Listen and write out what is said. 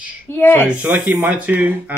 Yes. So should I keep my two?